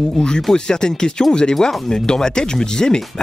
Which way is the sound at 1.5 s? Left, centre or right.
Centre.